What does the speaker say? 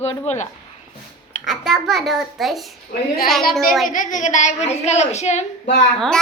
गोड बोला. आता बनवतोय. गाइस, आप देख सकते हैं डायबिटीज का लक्षण. हा?